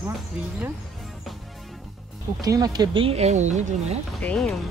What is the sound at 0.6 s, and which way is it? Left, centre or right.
Music, centre.